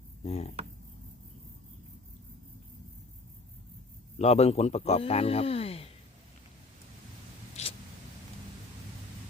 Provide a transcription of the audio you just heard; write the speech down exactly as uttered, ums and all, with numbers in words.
นะ รอเบิ่งผลประกอบการครับ